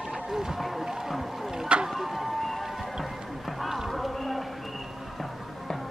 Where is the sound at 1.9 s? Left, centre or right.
Centre.